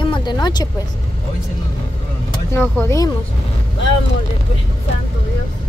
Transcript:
De noche, pues. Hoy se nos Nos jodimos. Vámonos, pues, santo Dios.